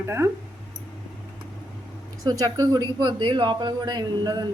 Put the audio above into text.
So చక్కగా ఉడికిపోద్ది, లోపల కూడా ఏమి ఉండదు.